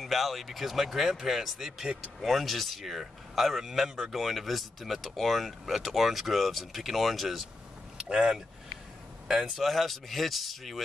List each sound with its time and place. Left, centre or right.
0.0 s speech: centre
8.1 s speech: centre
9.3 s speech: centre